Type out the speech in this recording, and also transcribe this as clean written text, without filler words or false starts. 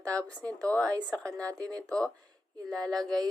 Tapos nito ay saka natin ito ilalagay.